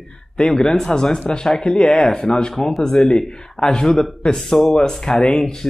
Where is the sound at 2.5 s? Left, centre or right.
Centre.